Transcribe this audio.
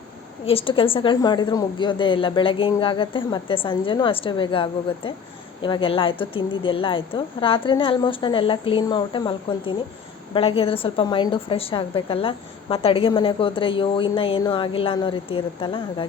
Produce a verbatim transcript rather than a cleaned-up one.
ಎಷ್ಟು ಕೆಲಸಗಳು ಮಾಡಿದರೂ ಮುಗಿಯೋದೇ ಇಲ್ಲ. ಬೆಳಗ್ಗೆ ಹಿಂಗಾಗತ್ತೆ, ಮತ್ತು ಸಂಜೆನೂ ಅಷ್ಟೇ ಬೇಗ ಆಗೋಗುತ್ತೆ. ಇವಾಗೆಲ್ಲ ಆಯಿತು, ತಿಂದಿದ್ದೆಲ್ಲ ಆಯಿತು. ರಾತ್ರಿಯೇ ಆಲ್ಮೋಸ್ಟ್ ನಾನೆಲ್ಲ ಕ್ಲೀನ್ ಮಾಡಿಬಿಟ್ಟೆ ಮಲ್ಕೊತೀನಿ. ಬೆಳಗ್ಗೆ ಎದ್ರೆ ಸ್ವಲ್ಪ ಮೈಂಡು ಫ್ರೆಶ್ ಆಗಬೇಕಲ್ಲ, ಮತ್ತು ಅಡುಗೆ ಮನೆಗೆ ಹೋದರೆ ಅಯ್ಯೋ ಇನ್ನೂ ಏನೂ ಆಗಿಲ್ಲ ಅನ್ನೋ ರೀತಿ ಇರುತ್ತಲ್ಲ, ಹಾಗಾಗಿ.